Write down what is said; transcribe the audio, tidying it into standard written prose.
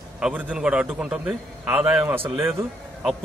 అభివృద్ధిని కూడా అడ్డుకుంటుంది. ఆదాయం అసలు లేదు. అప్పు.